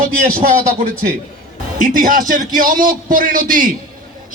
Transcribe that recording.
দিয়ে সহায়তা করেছে। ইতিহাসের কি অমোঘ পরিণতি!